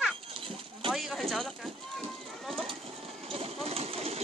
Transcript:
唔可以㗎，佢走得㗎。